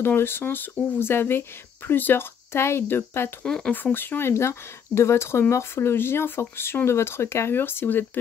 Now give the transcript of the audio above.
Dans le sens où vous avez plusieurs tailles de patron en fonction de votre morphologie, en fonction de votre carrure, si vous êtes